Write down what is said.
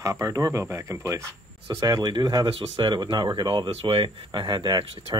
Pop our doorbell back in place. So sadly, due to how this was set, it would not work at all this way. I had to actually turn